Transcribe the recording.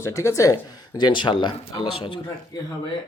ঠিক আছে? জি ইনশাআল্লাহ, আল্লাহ সহজ। কি হবে?